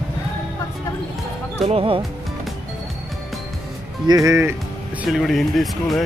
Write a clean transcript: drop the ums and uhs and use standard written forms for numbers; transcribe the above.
चलो हाँ, ये है सिलीगुड़ी हिंदी स्कूल है।